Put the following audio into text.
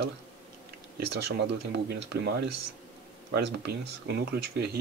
Esse transformador tem bobinas primárias, várias bobinas, o núcleo de ferrite.